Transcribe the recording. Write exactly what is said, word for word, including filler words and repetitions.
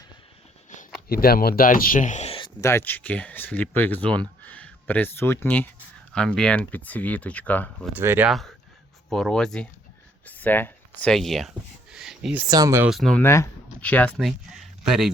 Йдемо далі. Датчики сліпих зон присутні. Амбієнт підсвіточка в дверях, в порозі. Все це є. І саме основне, чесний перевірка.